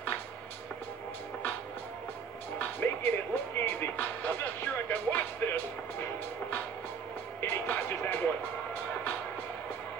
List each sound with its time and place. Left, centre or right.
2.6 s music: left
7.3 s music: left